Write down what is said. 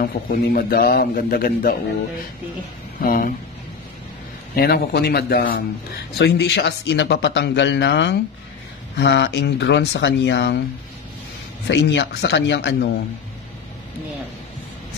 Ang kuko ni Madam, ganda-ganda oh. Dirty. Oh. Ayan ang kuko ni Madam. So hindi siya as in nagpapatanggal ng ingrown sa kanyang ano. Nails.